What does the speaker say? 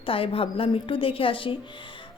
তাই ভাবলাম একটু দেখে আসি।